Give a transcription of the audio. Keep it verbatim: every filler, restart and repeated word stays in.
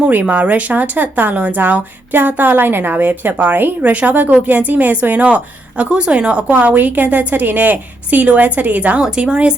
မှုတွေမှာရုရှားထက်သာလွန်ကြောင်းပြသလိုက်နိုင်တာပဲဖြစ်ပါတယ်။ရုရှားဘက်ကိုပြန်ကြည့်မယ်ဆိုရင်တော့အခုဆိုရင်တော့အကွာအဝေးကန့်သက်ချက်တွေနဲ့ဆီလိုအပ်ချက်တွေကြောင့်ကြီးမားတဲ့